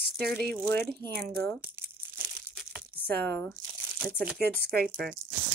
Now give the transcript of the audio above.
Sturdy wood handle. So it's a good scraper.